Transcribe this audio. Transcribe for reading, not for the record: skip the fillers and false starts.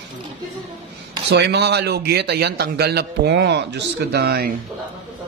So ay mga kalugit, ayan, tanggal na po. Diyos ko, day.